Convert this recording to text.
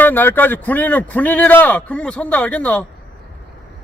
날까지 군인은 군인이다. 근무 선다, 알겠나?